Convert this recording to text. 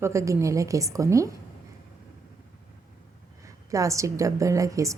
ఒక గిన్నెలోకి వేసుకొని ప్లాస్టిక్ డబ్బాలోకి.